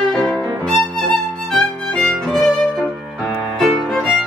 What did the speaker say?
(no speech)